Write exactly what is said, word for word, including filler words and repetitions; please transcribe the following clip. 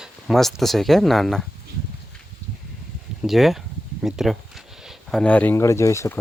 મસ્ત છે કે નાના, જોઈએ મિત્રો. અને આ રીંગણ જોઈ શકો.